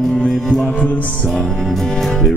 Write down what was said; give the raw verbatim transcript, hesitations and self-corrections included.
They block the sun. They